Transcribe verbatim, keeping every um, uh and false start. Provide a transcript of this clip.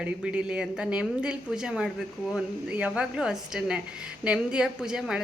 ಬಿಡಿಲಿ ಅಂತ ನೆಮ್ಮದಿಲಿ ಪೂಜೆ ಮಾಡಬೇಕು. ಒಂದು ಯಾವಾಗಲೂ ಅಷ್ಟೇ, ನೆಮ್ಮದಿಯಾಗಿ ಪೂಜೆ.